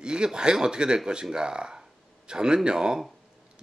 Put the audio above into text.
이게 과연 어떻게 될 것인가? 저는요.